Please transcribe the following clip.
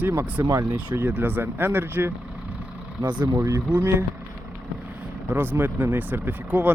Максимальний, що є для Zen Energy, на зимовій гумі, розмитнений, сертифікований.